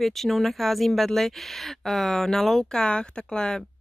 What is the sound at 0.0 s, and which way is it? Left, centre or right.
Speech, centre.